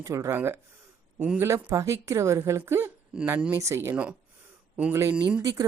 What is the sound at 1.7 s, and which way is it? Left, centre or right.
Speech, right.